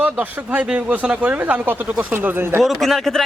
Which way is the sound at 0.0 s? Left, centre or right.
Centre.